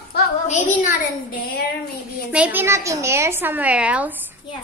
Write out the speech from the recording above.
Maybe not in there, maybe in Maybe not in there, somewhere else. Yeah.